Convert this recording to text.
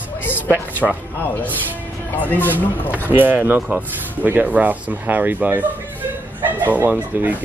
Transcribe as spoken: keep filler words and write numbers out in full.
Spectra. Oh, that's, oh, these are knockoffs. Yeah, knockoffs. We get Ralph some Haribo. What ones do we get?